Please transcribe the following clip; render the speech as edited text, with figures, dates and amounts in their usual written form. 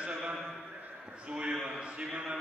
Зуева, Симонова.